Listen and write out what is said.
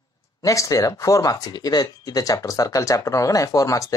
Next theorem 4 ಮಾರ್ಕ್ಸಿಗೆ ಇದೆ. Chapter circle chapter ಒಳಗಡೆ 4 marks.